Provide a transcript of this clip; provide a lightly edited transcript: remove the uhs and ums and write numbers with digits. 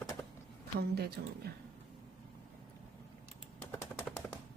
가운데 정렬.